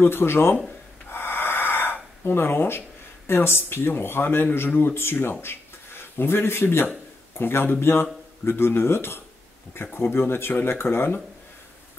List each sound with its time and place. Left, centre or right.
0.0 s a man's voice: left
1.1 s a sound: left
3.3 s a man's voice: left